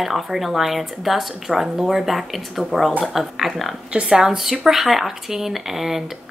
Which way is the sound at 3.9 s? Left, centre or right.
Right.